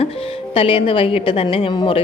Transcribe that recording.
തലേന്ന് വൈകിട്ട് തന്നെ ഞാൻ മുറി